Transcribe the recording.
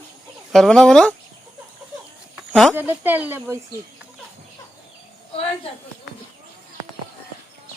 পারবে না বোনা? হ্যাঁ। তেল বইছি।